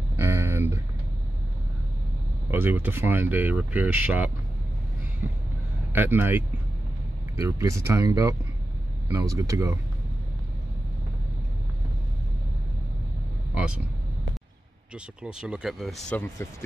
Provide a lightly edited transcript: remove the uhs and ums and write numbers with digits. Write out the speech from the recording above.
And I was able to find a repair shop at night. They replaced the timing belt and I was good to go. Awesome. Just a closer look at the 750.